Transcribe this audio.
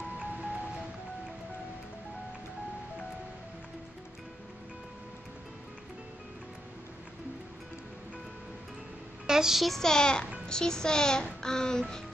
She said.